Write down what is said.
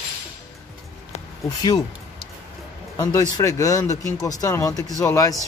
O fio andou esfregando aqui, encostando. Vamos ter que isolar esse